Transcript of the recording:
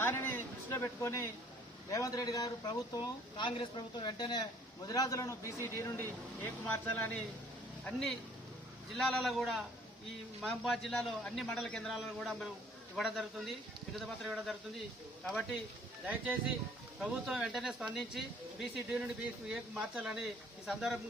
దానిని దృష్టిలో పెట్టుకొని రేవంత్ రెడ్డి గారు ప్రభుత్వం, కాంగ్రెస్ ప్రభుత్వం వెంటనే ముదిరాజులను బీసీడీ నుండి ఏకు మార్చాలని అన్ని జిల్లాలలో కూడా, ఈ మహబూబాబాద్ జిల్లాలో అన్ని మండల కేంద్రాలలో కూడా మనం ఇవ్వడం జరుగుతుంది, వినతిపత్రం ఇవ్వడం జరుగుతుంది. కాబట్టి దయచేసి ప్రభుత్వం వెంటనే స్పందించి బీసీడీ నుండి బీసీ ఏకు మార్చాలని ఈ సందర్భంగా.